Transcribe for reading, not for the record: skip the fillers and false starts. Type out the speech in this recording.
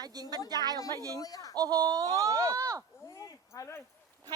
หญิงบรรยายออกมาหญิง โอ้โห นี่ถ่ายเลย